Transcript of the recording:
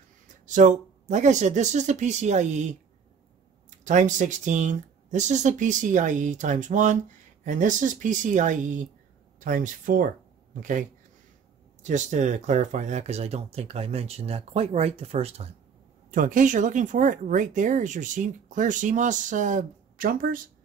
So, like I said, this is the PCIe times 16. This is the PCIe times 1, and this is PCIe times 4. Okay, just to clarify that, because I don't think I mentioned that quite right the first time. So in case you're looking for it, right there is your clear CMOS jumpers.